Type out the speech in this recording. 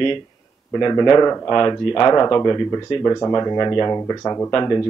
Benar-benar GR atau gladi bersih bersama dengan yang bersangkutan dan